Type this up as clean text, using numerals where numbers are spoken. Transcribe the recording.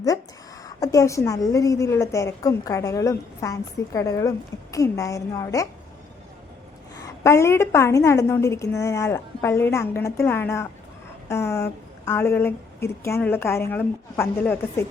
അത്യാവശ്യം നല്ല രീതിയിലുള്ള തിരക്കും കടകളും ഫാൻസി കടകളും ഒക്കെ ഉണ്ടായിരുന്നു അവിടെ. പള്ളിയുടെ പണി നടന്നുകൊണ്ടിരിക്കുന്നതിനാൽ പള്ളിയുടെ അങ്കണത്തിലാണ് ആളുകൾ ഇരിക്കാനുള്ള കാര്യങ്ങളും പന്തലും ഒക്കെ സെറ്റ്.